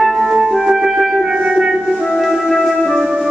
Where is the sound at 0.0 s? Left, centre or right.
Centre.